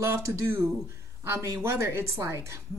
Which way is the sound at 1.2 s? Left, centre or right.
Right.